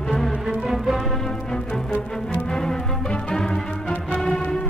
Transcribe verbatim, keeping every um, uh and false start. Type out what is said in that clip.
(no speech)